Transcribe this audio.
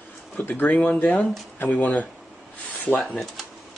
Put the green one down and we want to flatten it.